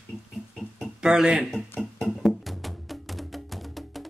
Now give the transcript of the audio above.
Berlin.